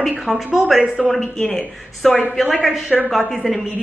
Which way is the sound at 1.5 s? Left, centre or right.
Centre.